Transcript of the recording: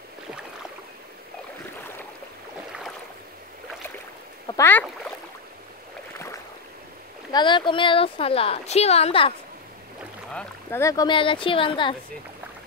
Papá, dando de comida a la chiva andas. ¿Ah? Dando de comida a la chiva andas. Pues sí.